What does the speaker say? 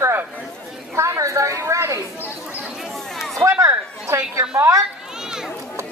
Timers, are you ready? Swimmers, take your mark.